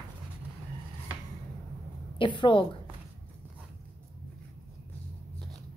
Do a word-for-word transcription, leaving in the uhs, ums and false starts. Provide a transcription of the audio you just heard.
A frog.